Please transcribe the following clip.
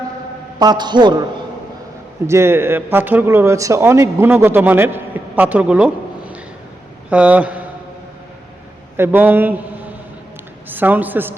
পাথর, যে পাথরগুলো রয়েছে অনেক গুণগত মানের পাথরগুলো, এবং সাউন্ড সিস্টেম।